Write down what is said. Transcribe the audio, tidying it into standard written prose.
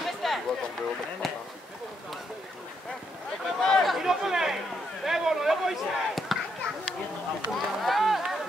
Tam bylo tak 15.